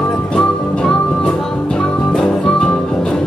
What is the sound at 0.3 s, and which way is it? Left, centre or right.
Music, left.